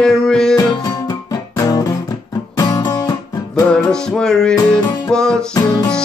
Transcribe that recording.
Sheriff, but I swear it wasn't.